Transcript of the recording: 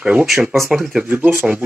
В общем, посмотрите этот видос, он будет.